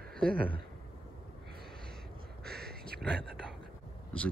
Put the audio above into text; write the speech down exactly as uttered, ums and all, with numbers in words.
Yeah. Keep an eye on that dog. Looks like